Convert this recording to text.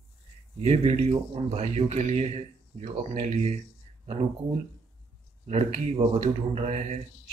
ये वीडियो उन भाइयों के लिए है जो अपने लिए अनुकूल लड़की व वधू ढूंढ रहे हैं।